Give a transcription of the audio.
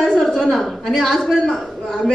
भायर सरचो ना. आनी आज पर्यंत.